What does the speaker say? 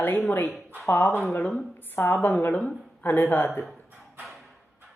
தலைமுறை பாவங்களும் சாபங்களும் அணுகாது.